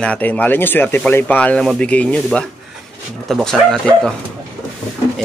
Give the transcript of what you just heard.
Natin. Malay nyo, swerte pala yung pangalan na mabigay nyo, di ba? Ito, buksan natin to.